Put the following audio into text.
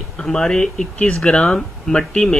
हमारे 21 ग्राम मट्टी में।